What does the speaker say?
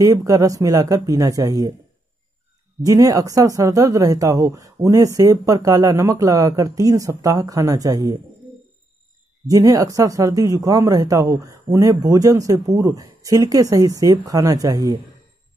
सेब का रस मिलाकर पीना चाहिए। जिन्हें अक्सर सरदर्द रहता हो उन्हें सेब पर काला नमक लगाकर 3 सप्ताह खाना चाहिए। जिन्हें अक्सर सर्दी जुकाम रहता हो उन्हें भोजन से पूर्व छिलके सहित सेब खाना चाहिए।